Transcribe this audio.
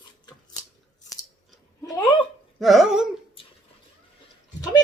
Oo. Ja. Kami.